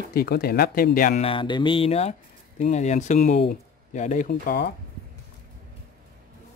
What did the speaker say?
Thì có thể lắp thêm đèn demi nữa, tức là đèn sương mù, thì ở đây không có.